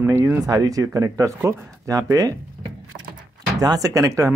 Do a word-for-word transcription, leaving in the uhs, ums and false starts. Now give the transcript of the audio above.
हमने इन सारी चीज़ कनेक्टर्स को जहाँ पे जहाँ से कनेक्टर।